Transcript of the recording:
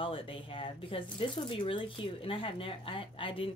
Wallet they have, because this would be really cute, and I have never, I didn't.